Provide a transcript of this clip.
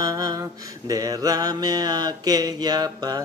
Derrame aquella paz.